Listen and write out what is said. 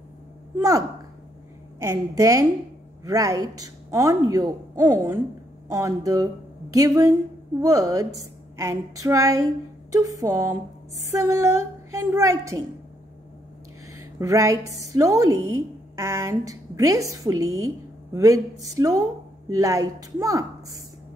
mug, and then write on your own on the given words and try to form similar handwriting. Write slowly and gracefully with slow light marks.